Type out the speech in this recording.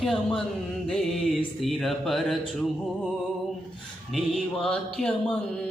వాక్యమందే స్థిరపరచుము, నీ వాక్యమందే.